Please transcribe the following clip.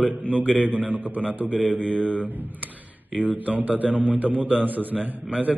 no grego, né? No campeonato grego. E então tá tendo muitas mudanças, né? Mas é